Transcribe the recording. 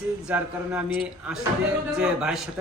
যার কারণে আমি আসতে যে ভাইয়ের সাথে।